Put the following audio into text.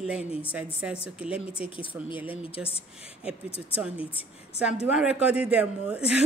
Learning. So I decided, okay, let me take it from here. Let me just help you to turn it. So I'm the one recording them.